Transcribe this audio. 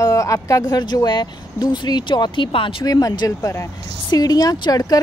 आपका घर जो है दूसरी, चौथी, पांचवें मंजिल पर है, सीढ़ियाँ चढ़कर।